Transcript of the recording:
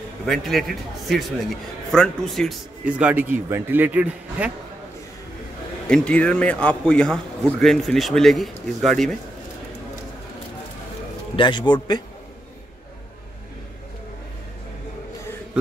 Ventilated seats मिलेंगी। Front to seats इस गाड़ी की वेंटिलेटेड है। इंटीरियर में आपको यहाँ wood grain finish मिलेगी इस गाड़ी में। डैशबोर्ड पे।